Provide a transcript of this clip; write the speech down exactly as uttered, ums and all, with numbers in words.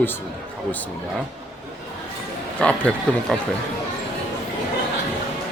있습니다. 가고 있습니다. 카페, 포켓몬 카페.